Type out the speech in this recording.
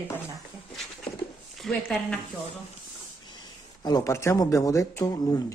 Pernacchie. Lui è pernacchioso. Allora, partiamo, abbiamo detto l'11.